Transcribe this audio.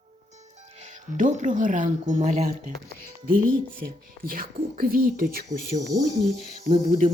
Доброго ранку, малята! Дивіться, яку квіточку сьогодні ми будемо.